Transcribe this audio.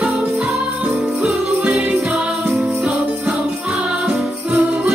Who would know? Ho, ho, ho. Who